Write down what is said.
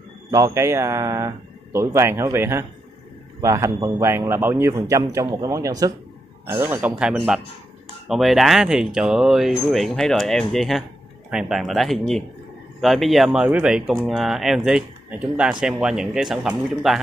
Đo cái tuổi vàng hả quý vị ha, và thành phần vàng là bao nhiêu phần trăm trong một cái món trang sức, rất là công khai minh bạch. Còn về đá thì trời ơi, quý vị cũng thấy rồi, LG ha, hoàn toàn là đá thiên nhiên. Rồi bây giờ mời quý vị cùng LG chúng ta xem qua những cái sản phẩm của chúng ta.